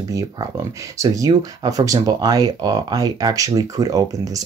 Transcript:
be a problem. So you, for example, I actually could open this.